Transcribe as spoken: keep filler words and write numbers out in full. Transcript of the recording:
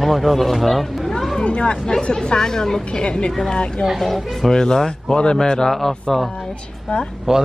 Oh my god, what the hell? You know, like, it's upside down, look at it and it'd be like, you're the... Really? What are they made out of though? What? What are